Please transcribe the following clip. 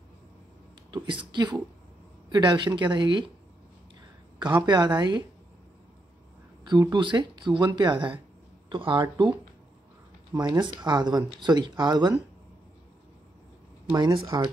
तो इसकी डायरेक्शन क्या रहेगी, कहाँ पे आ रहा है ये, Q2 से Q1 पे आ रहा है, तो R2 minus R1, sorry R1 minus R।